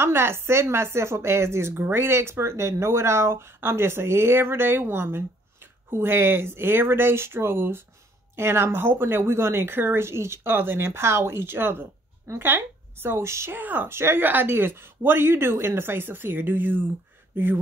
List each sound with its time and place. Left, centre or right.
0.0 s a woman's voice: right
13.6 s a woman's voice: right